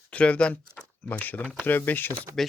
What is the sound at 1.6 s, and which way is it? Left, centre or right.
Speech, left.